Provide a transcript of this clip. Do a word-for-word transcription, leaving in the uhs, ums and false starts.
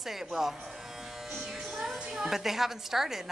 Say it will. But they haven't started.